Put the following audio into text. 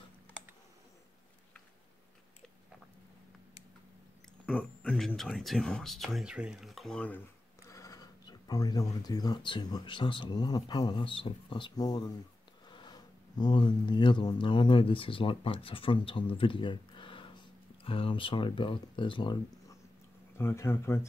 122 watts, 23 and climbing. So probably don't want to do that too much. That's a lot of power. That's more than the other one. Now I know this is like back to front on the video. I'm sorry, but there's like, did I calculate?